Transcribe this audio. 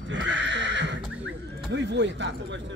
Nu-i voie, tată.